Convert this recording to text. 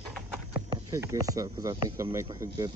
I picked this up because I think it'll make like a good